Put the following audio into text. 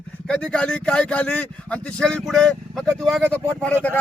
कधी खाली, काय खाली आणि ती शेळी कुठे? मग का ती वाघाचा पोट फाडायचा का?